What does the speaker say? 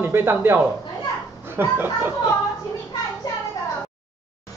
你被当掉了。等一下，你刚刚插错哦，请你看一下那个。